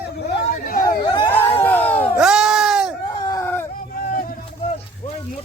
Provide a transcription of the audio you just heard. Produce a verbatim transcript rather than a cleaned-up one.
এই!